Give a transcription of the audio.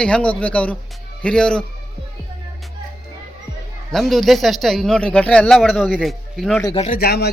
ಹೆಂಗೆ ಹೋಗ್ಬೇಕು ಅವರು ಹಿರಿಯವರು? ನಮ್ಮದು ಉದ್ದೇಶ ಅಷ್ಟೇ. ಈಗ ನೋಡಿರಿ, ಗಟ್ರ ಎಲ್ಲ ಒಡೆದು ಹೋಗಿದೆ. ಈಗ ನೋಡಿರಿ, ಗಟ್ರ ಜಾಮ್.